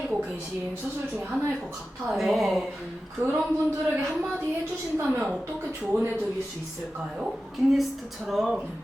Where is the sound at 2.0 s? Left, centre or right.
Centre.